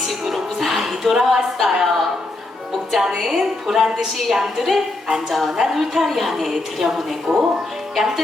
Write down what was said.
집으로 무사히 돌아왔어요. 목자는 보란듯이 양들을 안전한 울타리 안에 들여보내고 양들.